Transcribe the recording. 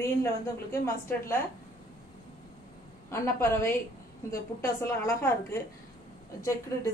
க்ரீனில் வந்து உங்களுக்கு மஸ்டர்டில் அன்னப்பறவை, இந்த புட்டாஸ் எல்லாம் அழகாக இருக்குது. செக்குடு.